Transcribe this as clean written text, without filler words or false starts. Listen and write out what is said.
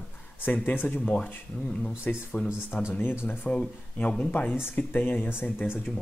Sentença de morte. Não sei se foi nos Estados Unidos, né? Foi em algum país que tem aí a sentença de morte.